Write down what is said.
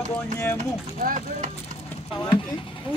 Bonyemu.